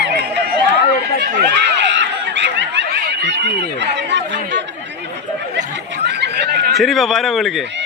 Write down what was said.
சரிப்பா பாரு உங்களுக்கு.